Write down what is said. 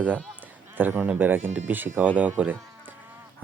যার কারণে ভেড়া কিন্তু বেশি খাওয়া দাওয়া করে।